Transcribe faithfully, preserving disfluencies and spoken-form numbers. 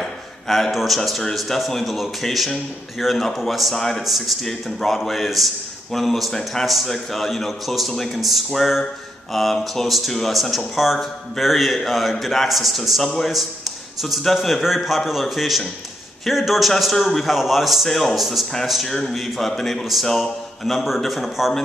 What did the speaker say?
At Dorchester is definitely the location here in the Upper West Side at sixty-eighth and Broadway is one of the most fantastic, uh, you know, close to Lincoln Square, um, close to uh, Central Park, very uh, good access to the subways. So it's definitely a very popular location. Here at Dorchester, we've had a lot of sales this past year, and we've uh, been able to sell a number of different apartments.